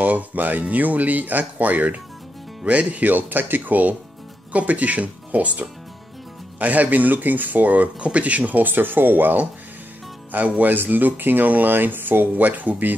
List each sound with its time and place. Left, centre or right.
0.0 s speech: right
2.6 s speech: right
10.6 s speech: right